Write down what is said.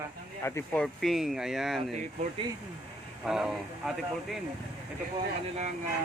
Ate Porping, ayan. Ate 14. Oo. Ano? Ate 14. Ito po ang kanilang